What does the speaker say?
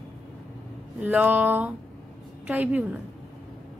Law Tribunal.